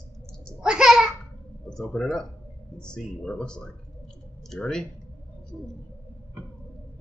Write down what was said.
Let's open it up and see what it looks like. You ready?